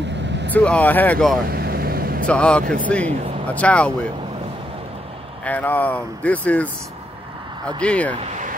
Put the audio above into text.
To Hagar to conceive a child with. And this is, again,